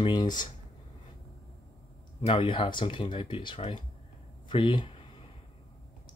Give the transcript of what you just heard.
Means now you have something like this, right? 3.